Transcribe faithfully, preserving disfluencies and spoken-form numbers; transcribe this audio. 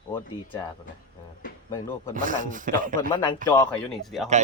โอ้ดีจ้าเพิ่นนะเออเบิ่งดูเพิ่นมานั่งเจาะเพิ่นมานั่งจอข่อยอยู่นี่สิเอา